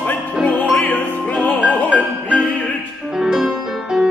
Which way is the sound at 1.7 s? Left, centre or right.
Left.